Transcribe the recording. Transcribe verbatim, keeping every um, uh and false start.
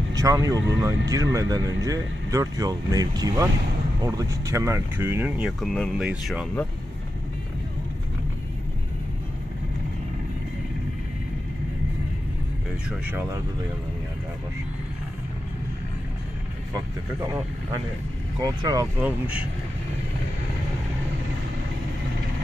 Çan yoluna girmeden önce dört yol mevki var. Oradaki Kemer köyünün yakınlarındayız şu anda. Evet, şu aşağılarda da yanan yerler var. Ufak tefek ama hani kontrol altına alınmış.